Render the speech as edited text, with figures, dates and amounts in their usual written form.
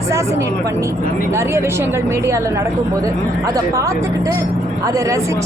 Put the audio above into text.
Assassinate பண்ணி நிறைய விஷயங்கள் மீடியாவில் நடக்கும்போது அதை பார்த்துக்கிட்டு அதை ரசித்து.